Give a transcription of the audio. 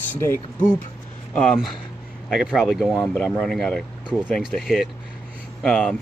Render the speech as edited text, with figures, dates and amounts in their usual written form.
Snake boop. I could probably go on, but I'm running out of cool things to hit.